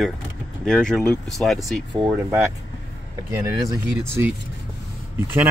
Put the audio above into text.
There's your loop to slide the seat forward and back. Again, it is a heated seat. You can